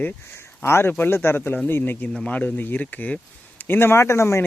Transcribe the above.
6 பல்லு தரத்தில் வந்து இன்றைக்கி இந்த மாடு வந்து இருக்குது. இந்த மாட்டை நம்ம